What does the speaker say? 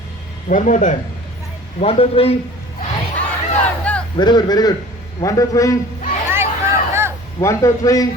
One more time. 1 2 3. Very good, very good. 1 2 3. 1 2 3.